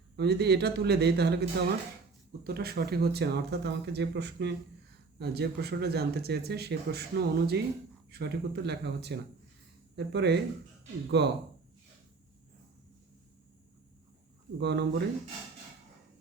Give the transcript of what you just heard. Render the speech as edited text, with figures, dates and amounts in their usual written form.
আমি যদি এটা তুলে দেই তাহলে কিন্তু আমার উত্তরটা সঠিক হচ্ছে না, অর্থাৎ আমাকে যে প্রশ্নটা জানতে চেয়েছে সেই প্রশ্ন অনুযায়ী সঠিক উত্তর লেখা হচ্ছে না। এরপরে গ নম্বরে।